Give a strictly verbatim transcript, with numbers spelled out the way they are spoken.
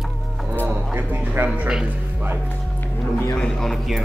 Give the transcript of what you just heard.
Um, if we just having trouble like on the piano, on the piano.